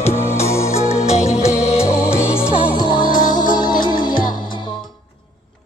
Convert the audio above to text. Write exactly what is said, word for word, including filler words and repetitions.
Ngày về ôi xa quá, cánh nhạn.